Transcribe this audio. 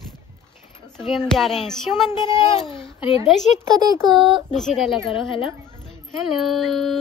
अभी हम जा रहे हैं शिव मंदिर में। अरे दर्शित को देखो, दर्शित हेलो करो, हेलो हेलो।